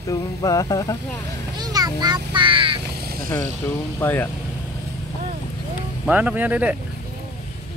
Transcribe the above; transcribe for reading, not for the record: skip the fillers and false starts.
Tumpah. Ini nggak apa-apa. Tumpah ya. Mana punya Dedek?